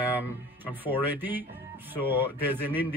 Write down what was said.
And 4AD. So there's an indie.